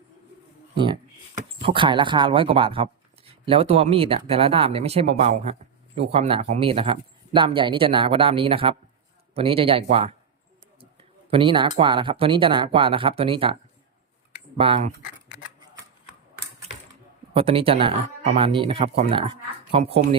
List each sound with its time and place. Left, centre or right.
1.6 s speech: right
11.3 s speech: right
14.6 s speech: right
17.3 s speech: right